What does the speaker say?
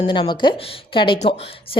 வந்து நமக்கு கிடைக்கும்.